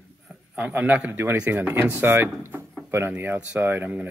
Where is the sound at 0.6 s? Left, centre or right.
Centre.